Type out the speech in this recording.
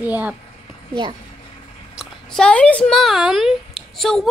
Yep. Yeah. So is Mom. So.